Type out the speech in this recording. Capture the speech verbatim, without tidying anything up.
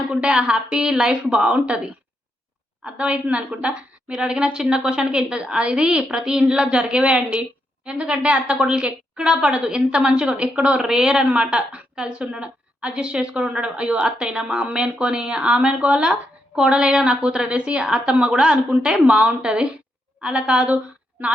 అనుకుంటే ఆ happy life బాగుంటుంది. అర్థమవుతుంది అనుకుంటా. మీరు అడిగిన చిన్న క్వశ్చన్కి ఇంత ఇది ప్రతి ఇంట్లో జరిగేవే అండి. ఎందుకంటే అత్త కోడలికి ఎక్కడా పడదు, ఎంత మంచిగా ఎక్కడో రేర్ అనమాట కలిసి ఉండడం, అడ్జస్ట్ చేసుకొని ఉండడం. అయ్యో అత్తైనా మా అమ్మే అనుకొని ఆమె అనుకోవాలా, కోడలైనా నా కూతురు అనేసి అత్తమ్మ కూడా అనుకుంటే బాగుంటుంది. అలా కాదు. నా.